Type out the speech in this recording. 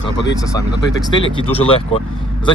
Подивіться самі на той текстиль, який дуже легко.